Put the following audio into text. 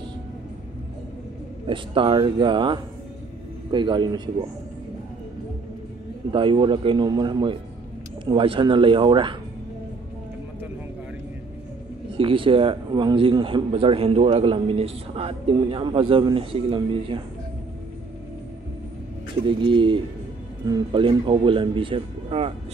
ꯁ꯭ꯇꯥꯔꯒ ꯀꯩ ꯒꯥꯔꯤꯅꯣ ꯁꯤꯕꯣ? ꯗꯥꯏꯌꯣꯔ ꯀꯩꯅꯣ ꯑꯃ ꯃꯣꯏ ꯋꯥꯏꯁꯟꯅ ꯂꯩꯍꯧꯔꯦ꯫ ꯁꯤꯒꯤꯁꯦ ꯋꯥꯡꯖꯤꯡ ꯕꯖꯥꯔ ꯍꯦꯟꯗꯣꯛꯑꯒ ꯂꯝꯕꯤꯅꯤ꯫ ꯁꯥꯠꯇꯤꯡꯕ ꯌꯥꯝ ꯐꯖꯕꯅꯦ ꯁꯤꯒꯤ ꯂꯝꯕꯤꯁꯦ꯫ ꯁꯤꯗꯒꯤ ꯄꯂꯦꯟ ꯐꯥꯎꯕ ꯂꯝꯕꯤꯁꯦ ꯄꯨꯔꯥ꯫